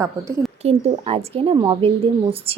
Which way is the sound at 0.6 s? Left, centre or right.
Right.